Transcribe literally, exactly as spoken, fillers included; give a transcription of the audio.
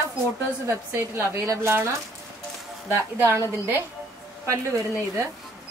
Photos വെബ്സൈറ്റിൽ available ആണ്. ഇതാണ് ഇതിന്റെ പല്ലു വരുന്ന ഇത്.